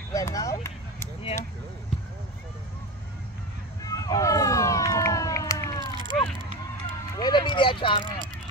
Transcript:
When now? Yeah. Way to be there, champ.